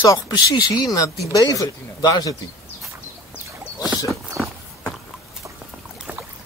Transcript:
Zag precies hier naar die bever. Daar zit hij. Zo.